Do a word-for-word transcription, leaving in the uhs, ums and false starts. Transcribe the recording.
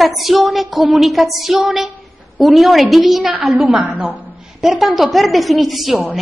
Comunicazione, unione divina all'umano. Pertanto, per definizione,